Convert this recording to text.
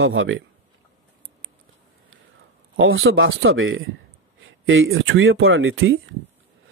হবে। অবশ্য বাস্তবে এই চুইয়ে পড়া নীতি।